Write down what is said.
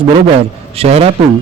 बरोबर शहरातून.